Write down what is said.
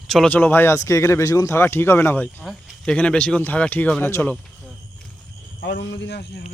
চলো চলো ভাই, আজকে এখানে বেশিক্ষণ থাকা ঠিক হবে না ভাই। হ্যাঁ? এখানে বেশিক্ষণ থাকা ঠিক হবে না, চলো। আবার অন্যদিনে আসলে হবে।